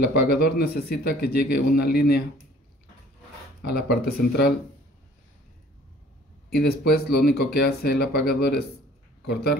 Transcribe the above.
El apagador necesita que llegue una línea a la parte central y después lo único que hace el apagador es cortar.